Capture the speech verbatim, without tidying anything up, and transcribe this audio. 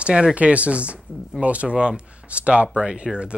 Standard cases, most of them stop right here. The